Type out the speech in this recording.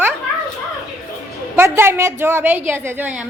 બધા મેચ જોવા બેસી ગયા છે જો અહીંયા.